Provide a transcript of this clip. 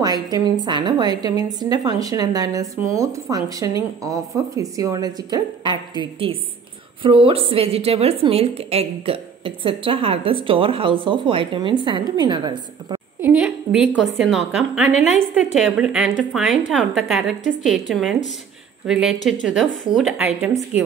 Vitamins ആണ്. വൈറ്റമിൻസിന്റെ function എന്താണ്? Smooth functioning of physiological activities. Fruits, vegetables, milk, egg etcetera are the store house of vitamins and minerals. അപ്പോൾ ഇനി B question നോക്കാം. Analyse the table and find out the correct statement related to the food items given.